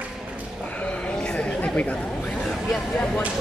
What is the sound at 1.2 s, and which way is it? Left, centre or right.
Chatter, centre.